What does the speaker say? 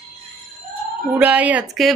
পুরাই আজকে।